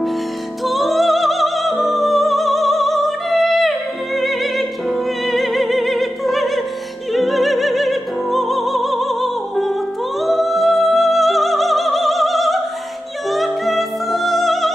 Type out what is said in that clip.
共に生きてゆこうと約束。